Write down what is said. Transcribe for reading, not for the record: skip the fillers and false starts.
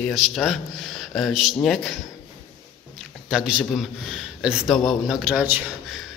Jeszcze śnieg, tak żebym zdołał nagrać.